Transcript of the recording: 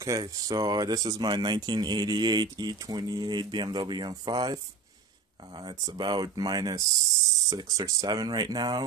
Okay, so this is my 1988 E28 BMW M5. It's about -6 or 7 right now.